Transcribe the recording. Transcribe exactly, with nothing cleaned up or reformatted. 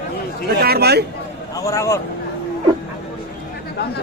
এটা কার ভাই? আগর আগর।